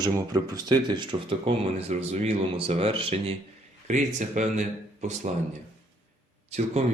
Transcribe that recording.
Можемо припустити, що в такому незрозумілому завершенні криється певне послання. Цілком.